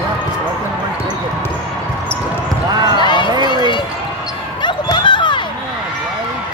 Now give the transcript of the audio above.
Yeah, just let them take it. Wow, Haley. No, come on! Come on, Riley.